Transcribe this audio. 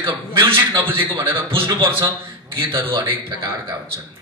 Music नबुझेको भनेर बुझ्नुपर्छ। गीतहरू अनेक प्रकारका हुन्छन्।